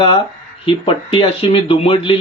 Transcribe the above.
ही पट्टी अशी मी दुमडलेली.